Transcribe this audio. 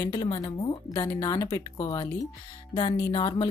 గంటలు మనము దాన్ని నానపెట్టుకోవాలి. దాన్ని నార్మల్.